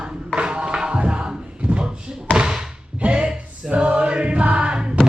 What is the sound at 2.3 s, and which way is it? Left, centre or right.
Slam, centre.